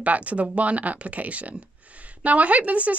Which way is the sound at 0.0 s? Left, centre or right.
Right.